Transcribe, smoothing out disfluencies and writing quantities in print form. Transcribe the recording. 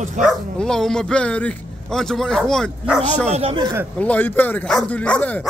اللهم بارك. أنتم الاخوان الله يبارك، الحمد لله.